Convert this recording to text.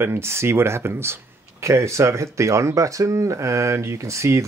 And see what happens. Okay, so I've hit the on button and you can see